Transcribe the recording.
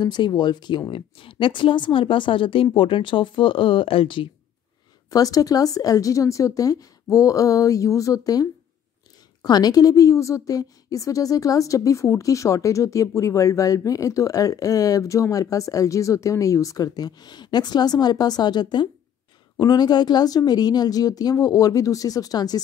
से इवॉल्व किए हुए हैं। नेक्स्ट क्लास हमारे पास आ जाते हैं importance of algae. First है क्लास, एल्जी जो उनसे होते हैं वो यूज़ होते हैं, खाने के लिए भी यूज़ होते हैं। इस वजह से क्लास जब भी फूड की शॉर्टेज होती है पूरी वर्ल्ड वाइड में तो जो हमारे पास एल्जीज होते हैं उन्हें यूज़ करते हैं। नेक्स्ट क्लास हमारे पास आ जाते हैं, उन्होंने कहा क्लास जो मेरीन एल्जी होती हैं वो और भी दूसरी सब्सटेंसेस।